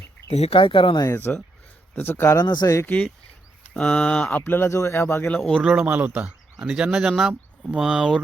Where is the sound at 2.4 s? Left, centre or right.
Left.